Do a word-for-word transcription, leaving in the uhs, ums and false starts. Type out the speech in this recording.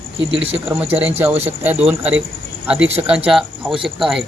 की दीडशे कर्मचाऱ्यांची आवश्यकता आहे, दोन कार्य अधीक्षकांच्या आवश्यकता आहे.